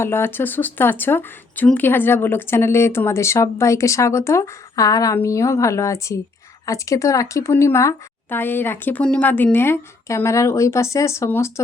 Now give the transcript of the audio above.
ভালো আছো, সুস্থ আছো। চুমকি হাজরা ব্লগ চ্যানেলে তোমাদের সবাইকে স্বাগত। আর আমিও ভালো আছি। আজকে তো রাখি পূর্ণিমা, তাই এই রাখি পূর্ণিমা দিনে ক্যামেরার ওই পাশে সমস্ত।